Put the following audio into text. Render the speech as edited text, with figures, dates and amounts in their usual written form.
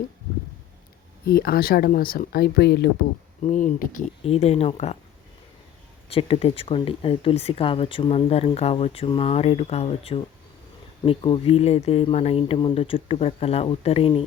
ఈ ఆషాఢ మాసం అయిపోయేలోపు మీ ఇంటికి ఏదైనా ఒక చెట్టు తెచ్చుకోండి. అది తులసి కావచ్చు, మందారం కావచ్చు, మారేడు కావచ్చు. మీకు వీలైతే మన ఇంటి ముందు చుట్టుప్రక్కల ఉత్తరేణి.